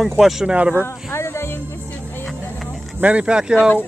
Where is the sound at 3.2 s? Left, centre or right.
Centre.